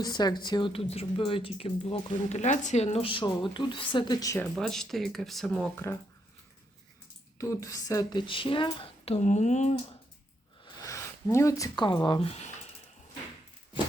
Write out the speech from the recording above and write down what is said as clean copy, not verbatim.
Секції отут зробили тільки блок вентиляції. Ну що, отут все тече, бачите, яке все мокре. Тут все тече, тому мені от цікаво.